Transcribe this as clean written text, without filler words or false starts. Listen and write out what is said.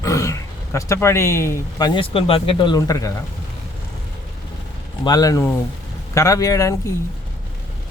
కష్టపడి పని చేసుకొని బతికేటోళ్ళు ఉంటారు కదా, వాళ్ళను ఖరాబ్ చేయడానికి.